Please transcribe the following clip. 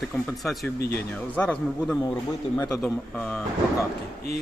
Компенсацію бієння. Зараз ми будемо робити методом прокатки. І